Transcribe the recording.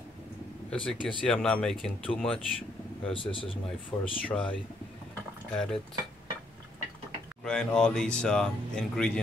As you can see, I'm not making too much because this is my first try at it. Grind all these ingredients.